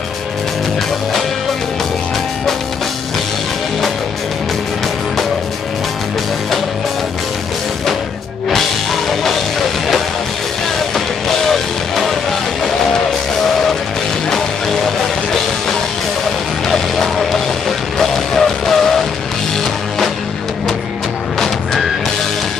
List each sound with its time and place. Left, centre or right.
9.2 s music: centre
11.2 s music: centre
16.6 s music: centre